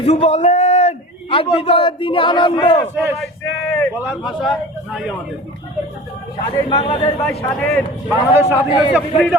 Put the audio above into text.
কিছু বলেন, আজ বিজয়ের দিনে আনন্দ। বলার ভাষা নাই আমাদের। স্বাধীন বাংলাদেশ ভাই, স্বাধীন। বাংলাদেশ স্বাধীন হয়েছে, ফ্রিডম।